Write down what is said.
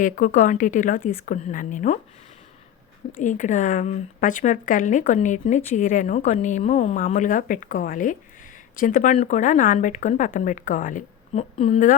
ఎక్కువ క్వాంటిటీలో తీసుకుంటున్నాను నేను. ఇక్కడ పచ్చిమిరపకాయలని కొన్నిటిని చీరాను, కొన్ని ఏమో మామూలుగా పెట్టుకోవాలి. చింతపండు కూడా నానబెట్టుకొని పక్కన పెట్టుకోవాలి. ముందుగా.